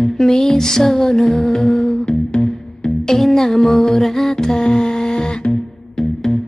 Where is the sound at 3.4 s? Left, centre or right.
Centre.